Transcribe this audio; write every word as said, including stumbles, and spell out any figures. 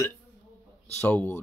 Soul.